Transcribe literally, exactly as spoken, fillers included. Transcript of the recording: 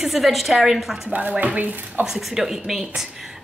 This is a vegetarian platter, by the way. We obviously, because we don't eat meat.